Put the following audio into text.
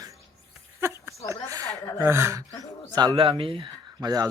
चाललोय आम्ही माझ्या.